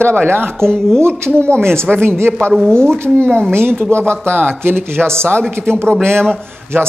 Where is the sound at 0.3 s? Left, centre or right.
Right.